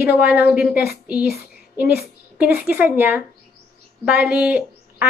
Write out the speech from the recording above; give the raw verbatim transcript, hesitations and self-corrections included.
Ginawa ng dentist is, inis, kiniskisan niya. Bali,